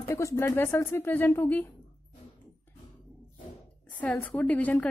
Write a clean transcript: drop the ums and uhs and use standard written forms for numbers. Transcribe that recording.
पे कुछ blood vessels भी प्रेजेंट होगी सेल्स को डिवीजन।